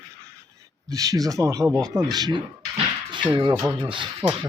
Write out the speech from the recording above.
Dişi zaten arkaya baktığında dişi şey yapabiliyoruz. Fark.